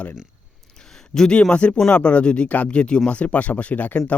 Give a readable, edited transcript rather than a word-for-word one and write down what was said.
যদি এই মাছের পোনা আপনারা যদি কাপ জাতীয় মাছের পাশাপাশি রাখেন।